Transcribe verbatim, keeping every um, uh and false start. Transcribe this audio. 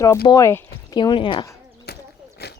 တော်ပေါ်တယ်ပြုံးနေရ။